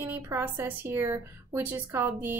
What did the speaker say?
Process here, which is called the